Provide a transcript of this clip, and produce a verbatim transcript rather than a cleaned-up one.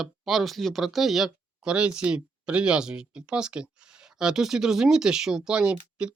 Пару слів про те, як корейці прив'язують підпаски. Тут слід розуміти, що в плані.